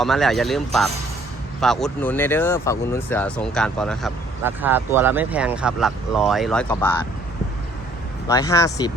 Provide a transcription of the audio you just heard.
มาแล้วอย่าลืมฝากอุดหนุนในเด้อฝากอุดหนุนเสือสงกรานต์ปอนะครับ ราคาตัวละไม่แพงครับ หลักร้อยร้อยกว่าบาท150